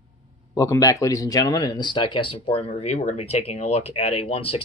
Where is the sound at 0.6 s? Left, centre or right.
Centre.